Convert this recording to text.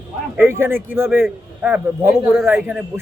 এইখানে কিভাবে ভবঘুরেরা এখানে বসে।